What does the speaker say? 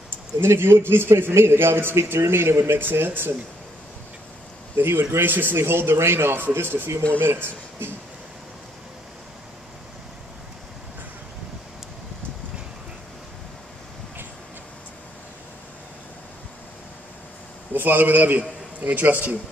And then if you would, please pray for me that God would speak through me and it would make sense, and that he would graciously hold the rain off for just a few more minutes. Well, Father, we love you and we trust you.